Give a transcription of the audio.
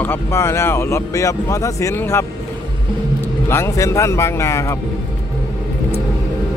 ครับมาแล้วระเบียบวาทะศิลป์ครับ หลังเซ็นทรัลบางนาครับ